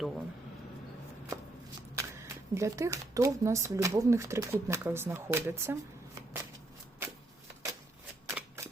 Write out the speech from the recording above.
Для тих, хто в нас в любовних трикутниках знаходиться.